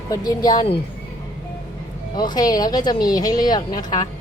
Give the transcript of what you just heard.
กดยืนยัน โอเค แล้วก็จะมีให้เลือกนะคะ